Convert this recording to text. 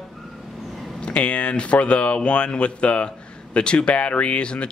And for the one with the two batteries and the